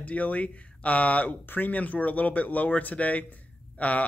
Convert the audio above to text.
Ideally, premiums were a little bit lower today.